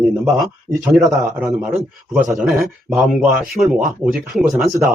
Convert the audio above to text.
있는 바 이 전일하다라는 말은 국어사전에 마음과 힘을 모아 오직 한 곳에만 쓰다.